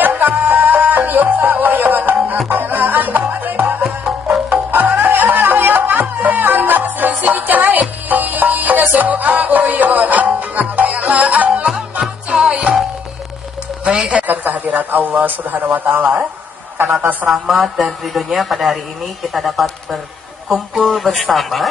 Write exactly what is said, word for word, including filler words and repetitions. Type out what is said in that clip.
Baik, kehadirat Allah Subhanahu wa Ta'ala, karena atas rahmat dan ridhonya pada hari ini kita dapat berkumpul bersama.